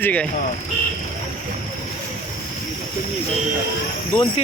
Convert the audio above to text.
काय 2-3.